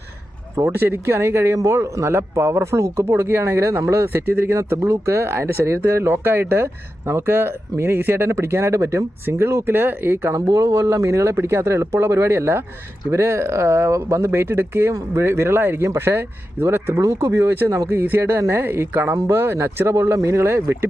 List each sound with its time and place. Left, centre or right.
0.6 s speech: right
10.3 s speech: right